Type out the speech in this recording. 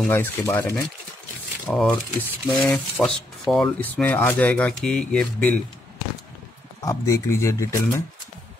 दूंगा इसके बारे में। और इसमें first of all इसमें आ जाएगा कि ये बिल आप देख लीजिए डिटेल में।